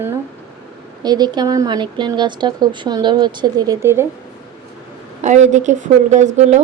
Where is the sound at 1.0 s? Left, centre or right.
Centre.